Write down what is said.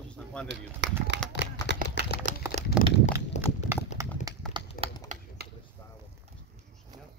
San Juan de Dios.